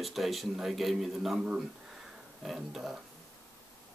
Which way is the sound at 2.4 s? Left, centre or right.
Centre.